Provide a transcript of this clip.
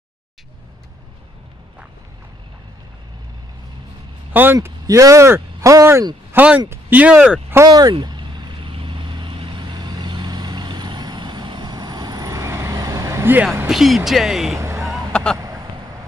Honk your horn! Honk your horn! Yeah, PJ!